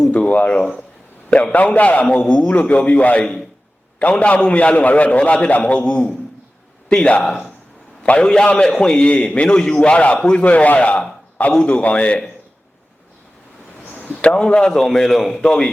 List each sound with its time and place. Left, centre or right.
0.1 s a man's voice: left
10.4 s a man's voice: left
13.9 s a sound: left
14.4 s a man's voice: centre
14.8 s a man's voice: centre